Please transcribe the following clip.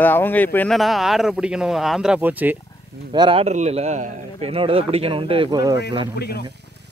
அவங்க இப்போ என்னன்னா ஆர்டர் பிடிக்கணும், ஆந்திரா போச்சு, வேறு ஆர்டர் இல்லைல்ல, இப்போ என்னோட தான் பிடிக்கணுன்ட்டு இப்போ பிளான் பண்ணுறாங்க.